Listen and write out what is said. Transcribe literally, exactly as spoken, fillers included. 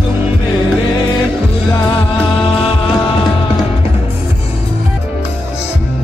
तुम मेरे खुदा।